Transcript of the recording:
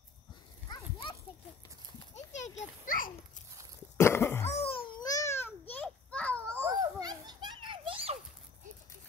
Oh, yes, it's a good fun. Oh no, they fall over.